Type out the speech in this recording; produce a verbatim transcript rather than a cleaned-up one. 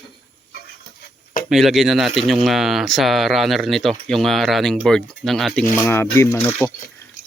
May lagay na natin yung uh, sa runner nito, yung uh, running board ng ating mga beam ano po.